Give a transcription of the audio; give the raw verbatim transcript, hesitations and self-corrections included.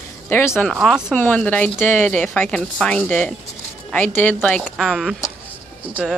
There's an awesome one that I did, if I can find it. I did like, um, the